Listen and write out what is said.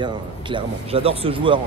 Clairement. J'adore ce joueur.